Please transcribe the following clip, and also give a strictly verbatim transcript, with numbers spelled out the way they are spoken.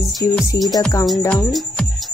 You see the countdown.